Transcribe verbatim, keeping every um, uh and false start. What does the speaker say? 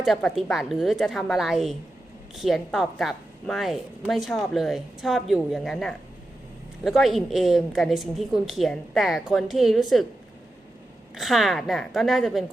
จะปฏิบัติหรือจะทำอะไร เขียนตอบกลับไม่ไม่ชอบเลย ชอบอยู่อย่างนั้นน่ะ แล้วก็อิ่มเอมกับในสิ่งที่คุณเขียน แต่คนที่รู้สึก ขาดน่ะ ก็น่าจะเป็น